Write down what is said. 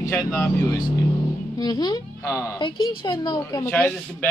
शायद ना भी हो इसके। हाँ, पैकिंग शायद ना हो, क्या मतलब? शायद इसके।